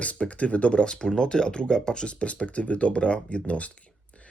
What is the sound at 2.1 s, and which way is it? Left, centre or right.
Speech, left.